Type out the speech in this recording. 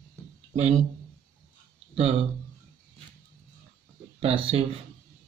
In the passive.